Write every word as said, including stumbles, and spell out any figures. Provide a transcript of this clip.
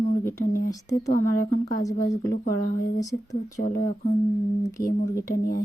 মুরগিটা নিয়ে আসতে। তো আমার এখন কাজ বাজগুলো করা হয়ে গেছে, তো চলো এখন গিয়ে মুরগিটা নিয়ে।